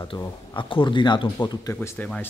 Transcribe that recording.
Ha coordinato un po' tutte queste maestre.